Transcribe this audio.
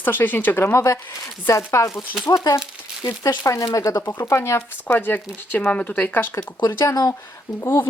160-gramowe za 2 albo 3 zł. Więc też fajne mega do pochrupania. W składzie, jak widzicie, mamy tutaj kaszkę kukurydzianą. Głównie.